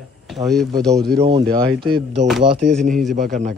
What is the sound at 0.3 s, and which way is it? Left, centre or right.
Speech, centre.